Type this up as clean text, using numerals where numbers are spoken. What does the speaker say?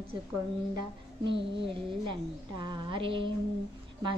మంచుకొండ నీ ఇల్లంటారేం.